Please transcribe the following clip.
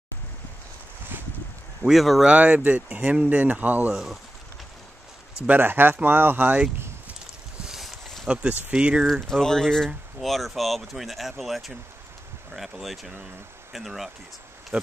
We have arrived at Hemdan Hollow. It's about a half-mile hike up this feeder over here. Waterfall between the Appalachian, or Appalachian, I don't know, and the Rockies.